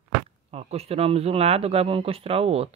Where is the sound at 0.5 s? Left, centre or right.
Right.